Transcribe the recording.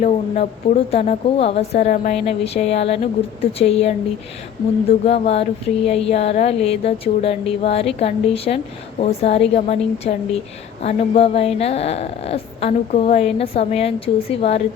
ఉన్నప్పుడు తనకు అవసరమైన విషయాలను గుర్తు చేయండి. ముందుగా వారు ఫ్రీ అయ్యారా లేదా చూడండి. వారి కండిషన్ ఓసారి గమనించండి. అనువైన సమయం చూసి వారితో.